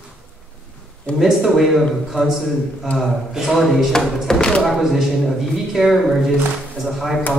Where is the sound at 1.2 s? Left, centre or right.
Centre.